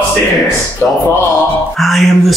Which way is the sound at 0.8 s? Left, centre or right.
Left.